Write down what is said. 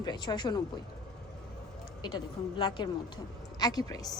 Price 690। এটা দেখুন ব্ল্যাকের মধ্যে, একই প্রাইস।